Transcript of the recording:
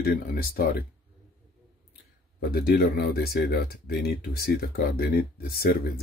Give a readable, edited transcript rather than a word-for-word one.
And start it. But the dealer now, they say that they need to see the car, they need the service.